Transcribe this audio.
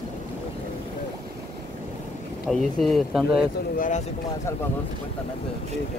Allí sí están de estos lugares así como en El Salvador, supuestamente, sí, que